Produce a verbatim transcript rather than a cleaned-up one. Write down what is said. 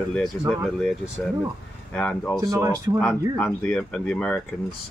Middle Ages, late Middle Ages, um, No. And also in the last two hundred years. and, And the and the Americans.